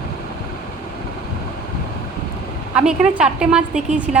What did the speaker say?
আমি এখানে চারটে মাছ দেখিয়েছিলাম।